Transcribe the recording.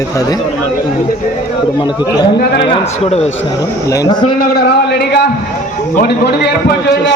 అది ఇప్పుడు మనకి ఇక్కడ లైన్స్ కూడా వేసినారు, లైన్స్. ఎక్కడున్నా కూడా రావాలి రెడీగా. ఒకటి గొడుగు ఏర్పాటు చేయండి.